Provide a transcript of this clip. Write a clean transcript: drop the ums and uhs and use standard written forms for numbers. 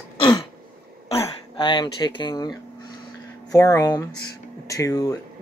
I am taking 4 ohms to